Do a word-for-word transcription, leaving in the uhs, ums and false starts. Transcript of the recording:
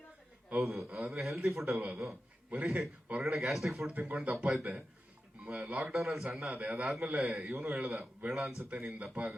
ಹೌದು, ಅಂದ್ರೆ healthy food ಅಲ್ವಾ ಅದು. ಬರೀ ಹೊರಗಡೆ ಗ್ಯಾಸ್ಟ್ರಿಕ್ ಫುಡ್ ತಿನ್ಕೊಂಡು ದಪ್ಪ ಇದ್ದೆ. ಲಾಕ್ ಡೌನ್ ಅಲ್ಲಿ ಸಣ್ಣ ಆದೆ. ಅದಾದ್ಮೇಲೆ ಇವನು ಹೇಳ್ದ, ಬೇಡ ಅನ್ಸುತ್ತೆ ನೀನ್ ದಪ್ಪ.